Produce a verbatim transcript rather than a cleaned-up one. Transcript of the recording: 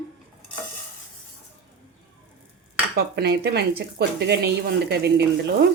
పప్పునైతే మంచిగా కొద్దిగా నెయ్యి ఉంది కదండి ఇందులో.